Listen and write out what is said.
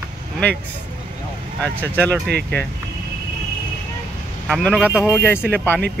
Mix. अच्छा चलो ठीक है, हम दोनों का तो हो गया, इसीलिए पानी।